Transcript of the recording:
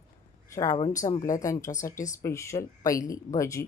श्रावण संपलं त्यांच्यासाठी स्पेशल पहिली भजी.